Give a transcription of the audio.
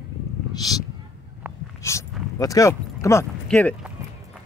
Shh. Shh. Let's go. Come on. Give it.